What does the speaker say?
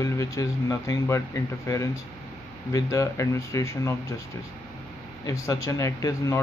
Which is nothing but interference with the administration of justice. If such an act is not